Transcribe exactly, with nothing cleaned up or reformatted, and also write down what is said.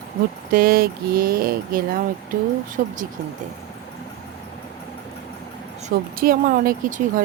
ঘুরতে গিয়ে গেলাম একটু সবজি কিনতে। সবজি আমার অনেক কিছুই ঘরে।